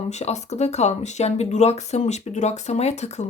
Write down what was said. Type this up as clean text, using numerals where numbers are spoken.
Askıda kalmış. Yani bir duraksamış, bir duraksamaya takılmış.